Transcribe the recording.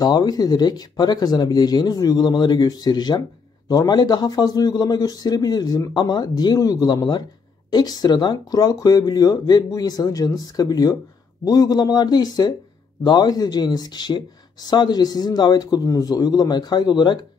Davet ederek para kazanabileceğiniz uygulamaları göstereceğim. Normalde daha fazla uygulama gösterebilirdim ama diğer uygulamalar ekstradan kural koyabiliyor ve bu insanın canını sıkabiliyor. Bu uygulamalarda ise davet edeceğiniz kişi sadece sizin davet kodunuzu uygulamaya kaydolarak